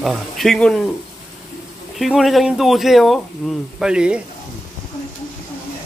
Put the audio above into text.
아, 주인공 회장님도 오세요. 빨리.